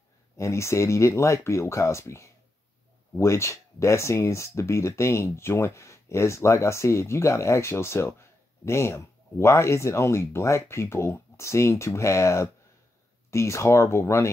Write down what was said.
And he said he didn't like Bill Cosby, which that seems to be the thing. Join is like I said, you got to ask yourself, damn, why is it only black people seem to have these horrible run-ins?